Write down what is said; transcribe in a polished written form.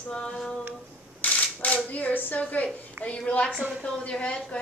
Smile. Oh, you are so great. And you relax on the pillow with your head. Go ahead.